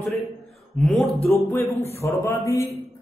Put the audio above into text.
বছরে মোট দ্রব্য এবং সর্বাধিক।